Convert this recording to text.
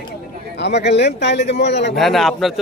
আমাকে লেন তাহলে যে মজা লাগবে। না না, আপনার তো।